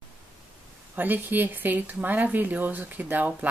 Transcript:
Olha que efeito maravilhoso que dá o plástico.